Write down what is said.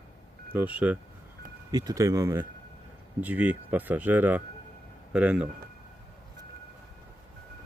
Proszę. I tutaj mamy drzwi pasażera Renault.